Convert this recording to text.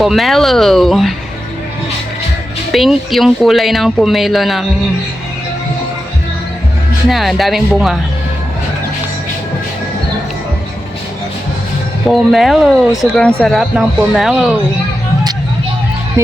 Pomelo. Pink yung kulay ng pomelo namin. Na, daming bunga. Pomelo. Sobrang sarap ng pomelo.